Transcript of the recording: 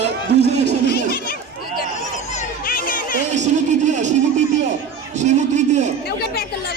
দুইজন একসাথে শেষ। এই শিবু তৃতীয়, শিবু তৃতীয়, শিবু তৃতীয়।